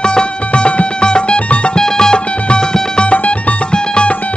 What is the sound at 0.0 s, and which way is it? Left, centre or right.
Music, left.